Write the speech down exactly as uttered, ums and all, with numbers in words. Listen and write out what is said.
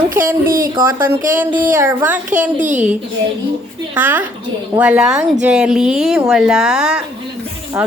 Candy, cotton candy, or what candy? Jelly. Ha? Walang jelly, wala.